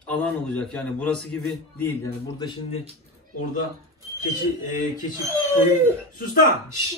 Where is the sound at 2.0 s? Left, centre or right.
Centre.